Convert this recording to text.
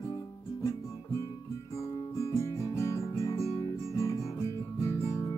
(no speech)